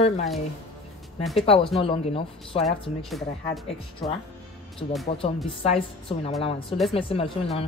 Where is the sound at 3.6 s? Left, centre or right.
Centre.